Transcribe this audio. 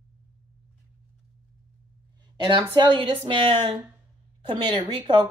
And I'm telling you, this man committed RICO.